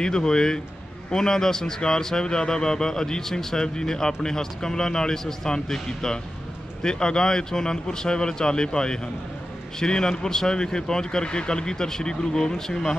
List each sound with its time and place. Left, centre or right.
0.0 s a man's voice: centre